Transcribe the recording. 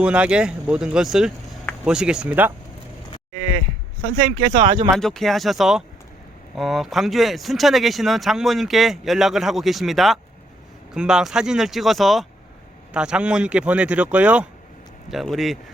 차분하게 모든 것을 보시겠습니다. 예, 선생님께서 아주 만족해 하셔서 광주에 순천에 계시는 장모님께 연락을 하고 계십니다. 금방 사진을 찍어서 다 장모님께 보내드렸고요. 자, 우리